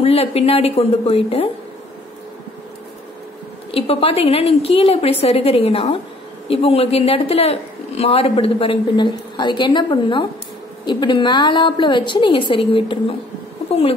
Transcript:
உள்ள பின்னாடி கொண்டு போயிட்டு இப்போ பார்த்தீங்கன்னா நீங்கள் கீழே இப்படி சருகிறீங்கன்னா இப்போ உங்களுக்கு இந்த இடத்துல மாறுபடுது பாருங்க பின்னல். அதுக்கு என்ன பண்ணணும்னா இப்படி மேலாப்பில் வச்சு நீங்கள் செருகி விட்டுறணும். அப்போ உங்களுக்கு